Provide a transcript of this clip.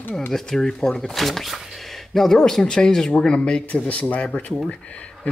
the theory part of the course. Now, there are some changes we're going to make to this laboratory.